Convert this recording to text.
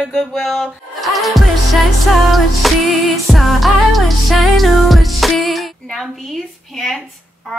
Goodwill. I wish I saw what she saw. I wish I knew what she. Now these pants